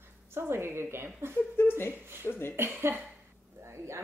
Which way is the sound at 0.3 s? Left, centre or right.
Right.